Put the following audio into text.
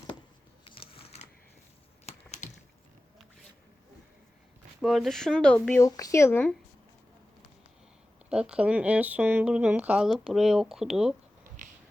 Bu arada şunu da bir okuyalım. Bakalım en son burada mı kaldık? Burayı okuduk.